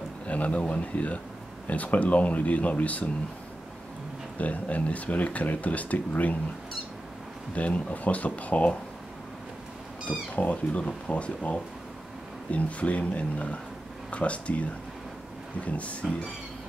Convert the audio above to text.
Another one here, and it's quite long already, it's not recent. There, and it's very characteristic ring. Then of course the paw, you look the paws, they all inflamed and crusty. You can see.